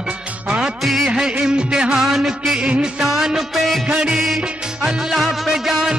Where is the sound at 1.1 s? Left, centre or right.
Centre.